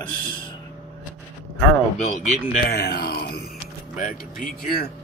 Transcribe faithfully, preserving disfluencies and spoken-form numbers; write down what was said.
Carl built getting down. Back to peak here.